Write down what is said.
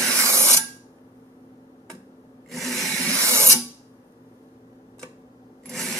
(no speech)